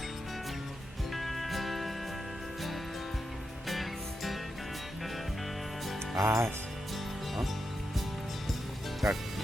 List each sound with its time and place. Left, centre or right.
1.1 s music: centre
3.7 s music: centre
6.1 s speech: right
9.0 s speech: centre